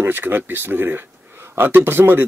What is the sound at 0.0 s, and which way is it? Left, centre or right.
Speech, right.